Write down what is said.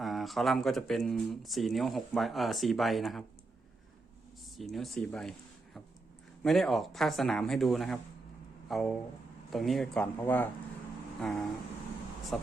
คอลัมน์ก็จะเป็น 4 นิ้ว6ใบ4ใบนะครับ 4 นิ้ว4ใบครับ ไม่ได้ออกภาคสนามให้ดูนะครับ เอาตรงนี้ไปก่อนเพราะว่า